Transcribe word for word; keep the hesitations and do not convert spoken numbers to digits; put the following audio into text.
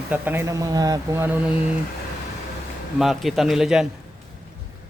Tatangay ng mga kung ano nung makita nila dyan.